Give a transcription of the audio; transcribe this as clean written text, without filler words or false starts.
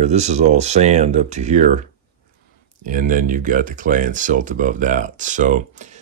This is all sand up to here, and then you've got the clay and silt above that. So